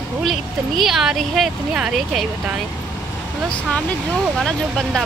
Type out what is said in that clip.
धूल इतनी आ रही है, इतनी आ रही है, क्या ही बताएं। मतलब सामने जो होगा ना, जो बंदा।